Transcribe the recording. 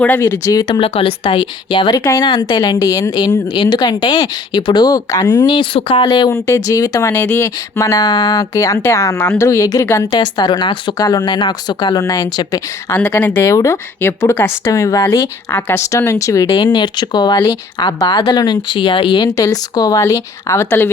కూడా వీరి జీవితంలో కలుస్తాయి. ఎవరికైనా అంతేలేండి. ఎందుకంటే ఇప్పుడు అన్ని సుఖాలే ఉంటే జీవితం అనేది మనకి అంటే అందరూ ఎగిరి గంతేస్తారు, నాకు సుఖాలు ఉన్నాయి, నాకు సుఖాలు ఉన్నాయని చెప్పి. అందుకని దేవుడు ఎప్పుడు కష్టం ఇవ్వాలి, ఆ కష్టం నుంచి వీడేం నేర్చుకోవాలి, ఆ బాధల నుంచి ఏం తెలుసుకోవాలి, అవతలి.